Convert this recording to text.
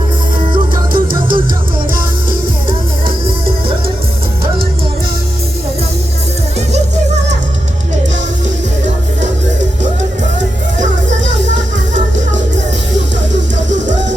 สู้เจ้าสู้เจ้าสู้เจ้า เมรอนเมรอนเมรอน เมรอนเมรอนเมรอนอีกทีมาเลยเมรอนเมรอนเมรอน สาวจะนำรักอารมณ์